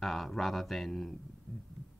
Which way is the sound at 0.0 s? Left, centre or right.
Centre.